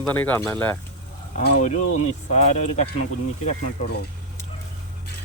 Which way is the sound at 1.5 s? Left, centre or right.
Left.